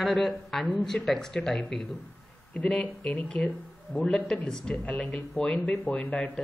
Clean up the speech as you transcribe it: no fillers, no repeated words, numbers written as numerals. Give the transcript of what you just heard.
ഞാനൊരു 5 text type ചെയ്തു. ഇതിനെ എനിക്ക് ബുള്ളറ്റഡ് ലിസ്റ്റ് അല്ലെങ്കിൽ പോയിന്റ് ബൈ പോയിന്റായിട്ട്.